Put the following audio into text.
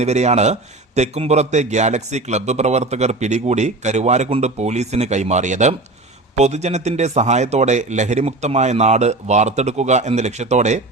എന്നിവരെയാണ് തെക്കുംപുറത്തെ Galaxy club പ്രവർത്തകർ പിടികൂടി കരുവാരക്കുണ്ട് പോലീസിന് കൈമാറിയത്. പൊതുജനത്തിന്റെ സഹായത്തോടെ ലഹരിമുക്തമായ നാട് വാർത്തെടുക്കുക എന്ന ലക്ഷ്യത്തോടെ.